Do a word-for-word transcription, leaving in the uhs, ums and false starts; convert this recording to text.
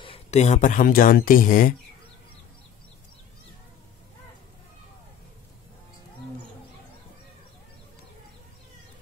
तो यहाँ पर हम जानते हैं।